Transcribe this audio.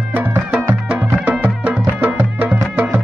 (no speech)